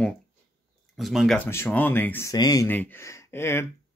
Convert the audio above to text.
os mangás mais shonen, seinen.